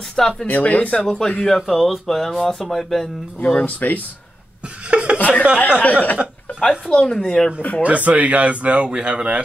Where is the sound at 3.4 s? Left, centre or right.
Left.